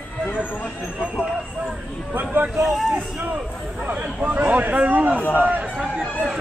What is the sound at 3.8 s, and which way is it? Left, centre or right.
Speech, right.